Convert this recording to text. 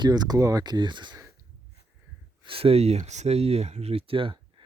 Такі от клоаки є тут. Все є, життя.